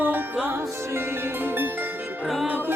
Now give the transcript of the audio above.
Уклавши і.